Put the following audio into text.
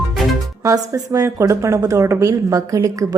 அஸ்வெசும கொடுப்பனவு தொடர்பில் மக்களுக்கு.